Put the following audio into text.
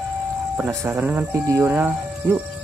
Penasaran dengan videonya? Yuk.